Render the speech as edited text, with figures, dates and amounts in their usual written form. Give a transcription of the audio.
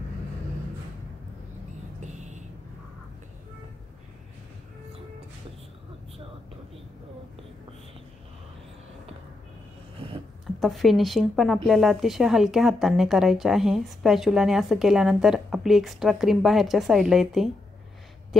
आता फिनिशिंग पण आपल्याला अतिशय हलक्या हाताने करायचे आहे. स्पॅच्युलाने असं केल्यानंतर आपली एक्स्ट्रा क्रीम बाहेरच्या साईडला येते, ती.